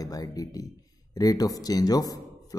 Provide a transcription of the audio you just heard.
By dt, rate of change of flux.